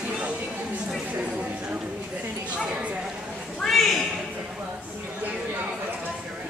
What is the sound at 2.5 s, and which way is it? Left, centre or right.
Bow-wow, centre.